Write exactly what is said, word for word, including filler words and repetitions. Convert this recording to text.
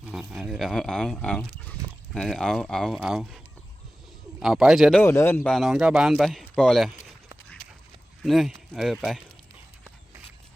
เอาเอาเอาเอา เอาเอาเอา เอาไปเสียโด้เดินป่าน้องเข้าบ้านไปพอแล้ว เหนื่อยเออไป